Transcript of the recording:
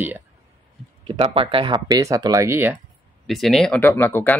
Kita pakai HP satu lagi ya. Di sini untuk melakukan